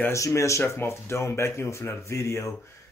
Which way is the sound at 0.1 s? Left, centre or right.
Left.